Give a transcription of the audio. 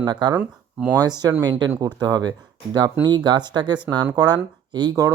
না, কারণ moisture maintain করতে হবে। আপনি গাছটাকে স্নান করান এই গরম।